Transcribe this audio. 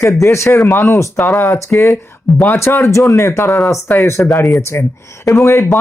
দেশের মানুষ তারা আজকে বাঁচার জন্যে তারা রাস্তায় এসে দাঁড়িয়েছেন এবং এই।